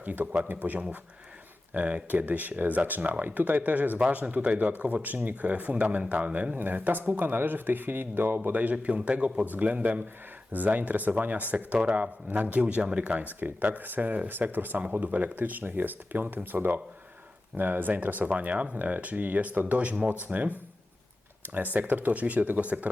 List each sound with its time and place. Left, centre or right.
0.0 s a man's voice: right
8.4 s a man's voice: right